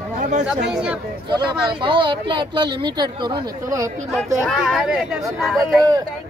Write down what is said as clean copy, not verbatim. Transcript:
તમે અહીંયા ફોટા મારી. બહુ આટલા આટલા લિમિટેડ કરો ને. ચલો, હેપી બર્થડે.